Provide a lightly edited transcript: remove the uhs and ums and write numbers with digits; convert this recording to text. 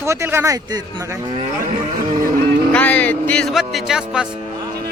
होतील का नाही तिथनं? काय काय 30-32च्या आसपास.